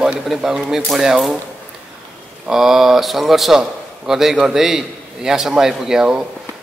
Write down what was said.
अहिले पनि बागलुङमै पढ्या हो। सङ्घर्ष गर्दै गर्दै यहाँसम्म आइपुग्या हो।